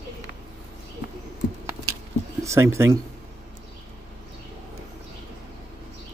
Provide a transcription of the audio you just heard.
Same thing.